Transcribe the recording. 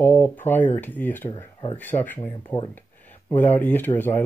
All prior to Easter are exceptionally important. Without Easter, as I